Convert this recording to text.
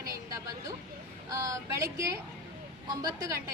ಬಂದು ಬೆಳಗ್ಗೆ 9 ಗಂಟೆ.